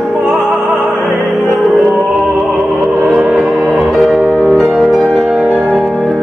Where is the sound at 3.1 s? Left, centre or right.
Centre.